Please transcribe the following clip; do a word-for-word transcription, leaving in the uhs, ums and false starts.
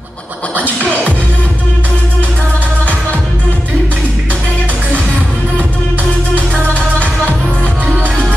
What you go?